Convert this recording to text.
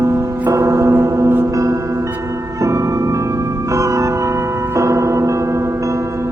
(no speech)